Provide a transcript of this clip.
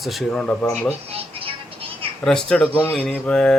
ക്ഷീണമുണ്ട്. അപ്പോൾ നമ്മൾ റെസ്റ്റ് എടുക്കും. ഇനിയിപ്പോൾ.